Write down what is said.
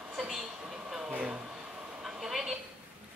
Sedih gitu. Iya. Akhirnya dia.